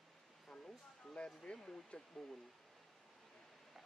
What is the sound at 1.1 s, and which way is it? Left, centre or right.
Speech, left.